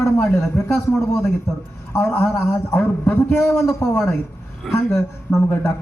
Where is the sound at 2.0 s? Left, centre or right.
Left.